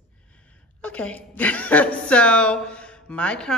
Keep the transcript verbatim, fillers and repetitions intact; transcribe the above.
Okay, so my